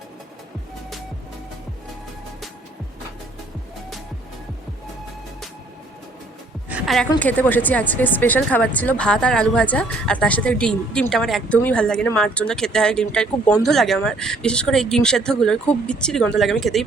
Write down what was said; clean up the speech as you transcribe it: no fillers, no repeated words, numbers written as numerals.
আর এখন খেতে বসেছি। আজকে স্পেশাল খাবার ছিল ভাত আর আলু ভাজা, আর তার সাথে ডিম। ডিমটা আমার একদমই ভালো লাগে না, মার জন্য খেতে হয়। ডিমটা খুব গন্ধ লাগে আমার, বিশেষ করে এই ডিম সেদ্ধগুলোর খুব বিচ্ছিরি গন্ধ লাগে, আমি খেতেই।